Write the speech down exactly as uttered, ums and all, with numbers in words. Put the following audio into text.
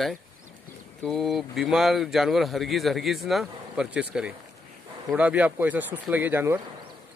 है तो बीमार जानवर हरगिज़ हरगिज़ ना परचेस करें। थोड़ा भी आपको ऐसा सुस्त लगे जानवर।